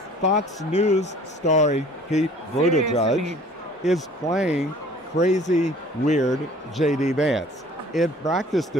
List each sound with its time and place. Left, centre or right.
0.2 s speech: centre
3.9 s speech: centre
5.1 s speech: centre
7.2 s speech: centre